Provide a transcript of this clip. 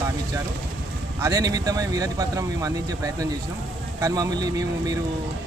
హామీ ఇచ్చారు. అదే నిమిత్తమై వినతి పత్రం మేము అందించే ప్రయత్నం చేసినాం. కానీ మమ్మల్ని మీరు